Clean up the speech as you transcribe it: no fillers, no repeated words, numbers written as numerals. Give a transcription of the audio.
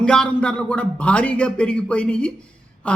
బంగారం ధరలు కూడా భారీగా పెరిగిపోయినాయి.